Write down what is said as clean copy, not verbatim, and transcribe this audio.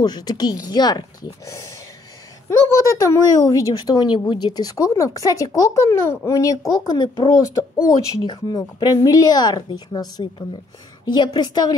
Боже, такие яркие. Ну вот это мы увидим, что у нее будет из коконов. Кстати, коконы, у нее коконы просто очень их много. Прям миллиарды их насыпаны. Я представляю.